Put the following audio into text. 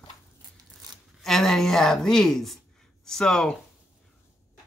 And then you have these. So